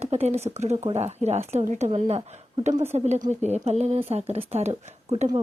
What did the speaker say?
అధిపతి అయిన శుక్రుడు కూడా ఈ రాశిలో ఉండటం వలన కుటుంబ సభ్యులకు మీకు ఏ పనులైనా సహకరిస్తారు. కుటుంబ